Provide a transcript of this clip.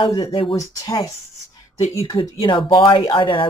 That there was tests that you could, you know, buy, I don't know,